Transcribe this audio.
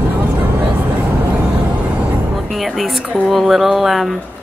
Looking at these cool little